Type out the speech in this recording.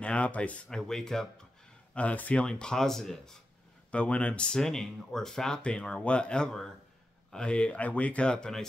Nap, I wake up feeling positive. But when I'm sinning or fapping or whatever, I wake up and I